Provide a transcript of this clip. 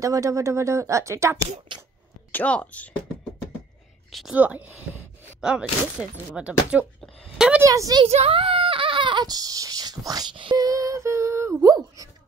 Jaws. Fly. Woo.